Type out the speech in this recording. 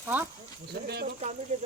Ha?